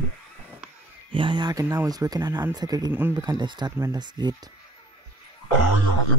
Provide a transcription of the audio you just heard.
Ja, genau. Ich will gerne eine Anzeige gegen Unbekannt erstatten, wenn das geht. Ah ja,